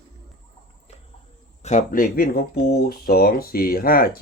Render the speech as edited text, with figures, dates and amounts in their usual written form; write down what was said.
ครับ เลขวินของปู่ 2 4 5